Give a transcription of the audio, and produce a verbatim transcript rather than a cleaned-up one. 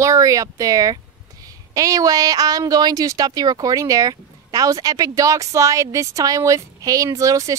Blurry up there. Anyway, I'm going to stop the recording there. That was Epic Dog Slide, this time with Hayden's little sister.